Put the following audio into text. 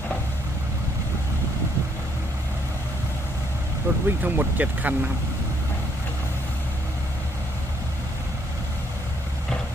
รถวิ่งทั้งหมด 7 คันนะครับ